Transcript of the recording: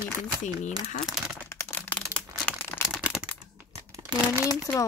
มีเป็นสีนี้นะคะ เนื้อนิ่มสโล